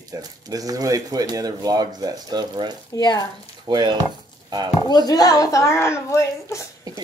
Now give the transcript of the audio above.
This is where they put in the other vlogs that stuff, right? Yeah. 12 hours. We'll do that with our own voice.